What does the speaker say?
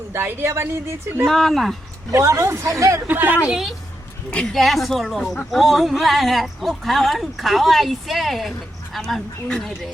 Diarrhoea বানিয়ে দিয়েছিল। না না। বড় ছেলের বাড়ি গ্যাস হলো, বৌমা এত খাওয়ান খাওয়াইছে আমার বোনের।